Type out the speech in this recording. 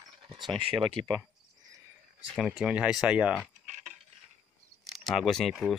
Só encher ela aqui pra... Esse cano aqui onde vai sair a águazinha aí pro